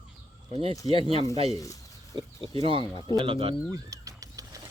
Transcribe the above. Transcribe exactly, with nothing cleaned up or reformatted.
พ่อใหญ่เสียเหี่ยมได้ พี่น้องว่า แล้วก็